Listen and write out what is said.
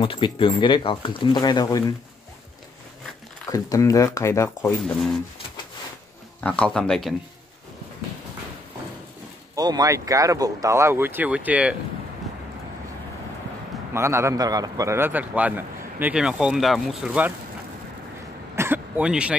Ұмытып кетпеуім керек. Ал кілтімді қайда қойдым? Кілтімді қайда қойдым? А, қалтамда екен. Oh my God, бұл дала өте өте маған адамдар қарап бара жатыр. Ладно, мінекей, менің қолымда мусор бар. Оның үшін.